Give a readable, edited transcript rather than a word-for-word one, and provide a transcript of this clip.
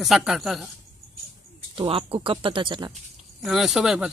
शक करता था। तो आपको कब पता चला? हमें सुबह पता।